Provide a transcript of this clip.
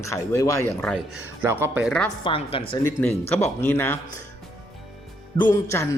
ไขไว้ว่าอย่างไร เราก็ไปรับฟังกันสักนิดหนึ่งเขาบอกงี้นะ ดวงจันทร์